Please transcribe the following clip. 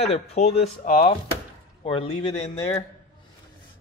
Either pull this off or leave it in there.